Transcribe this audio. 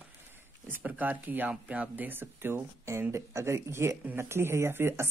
इस प्रकार की यहाँ पे आप देख सकते हो। एंड अगर ये नकली है या फिर।